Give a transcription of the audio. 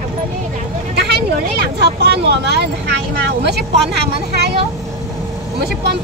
刚才有那辆车帮我们嗨吗？我们去帮他们嗨哦，我们去帮。